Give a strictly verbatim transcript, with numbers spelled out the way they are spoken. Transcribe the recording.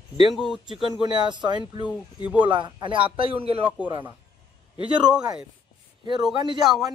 Dengue, chikungunya, swine flu, Ebola आणि आता येऊन गेलेला कोरोना, हे जे रोग आहेत, हे रोगांनी जे आव्हान.